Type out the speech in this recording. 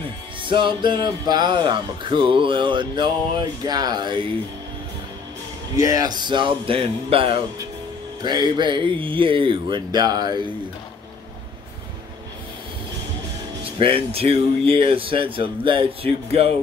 Something about I'm a cool Illinois guy. Yeah, something about, baby, you and I. It's been 2 years since I let you go.